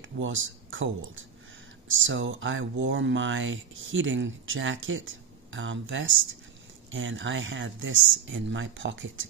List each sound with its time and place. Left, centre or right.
0.2 s speech: right